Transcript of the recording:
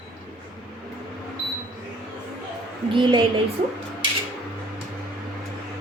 ઘી લઈ લઈશું.